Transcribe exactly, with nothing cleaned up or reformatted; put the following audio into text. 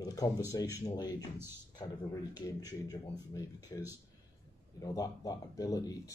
The conversational agent's kind of a really game changer one for me because, you know, that, that ability.